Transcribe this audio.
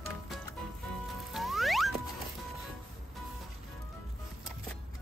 (no speech)